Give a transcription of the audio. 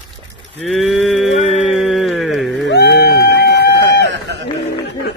Yeah.